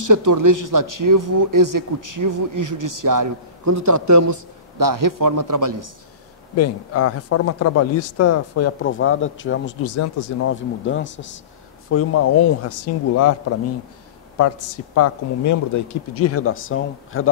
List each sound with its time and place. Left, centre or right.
0.0 s speech: right
6.5 s speech: left
14.4 s speech: left